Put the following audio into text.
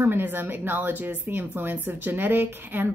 Determinism acknowledges the influence of genetic and